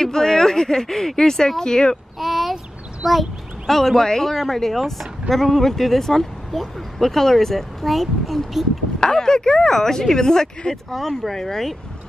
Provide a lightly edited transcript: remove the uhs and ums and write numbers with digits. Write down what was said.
Blue. You're so cute. White. Oh, and what color are my nails? Remember we went through this one? Yeah. What color is it? White and pink. Oh, good girl. She didn't even look. It's ombre, right?